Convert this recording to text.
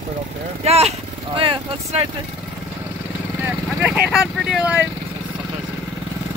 Put up there. Yeah. Oh yeah, let's start this. There. I'm gonna hang on for dear life.